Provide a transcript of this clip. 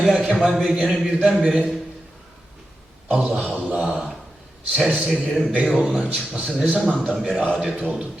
Yahya Kemal Bey gene birdenbire Allah Allah, serserilerin Beyoğlu'ndan çıkması ne zamandan beri adet oldu?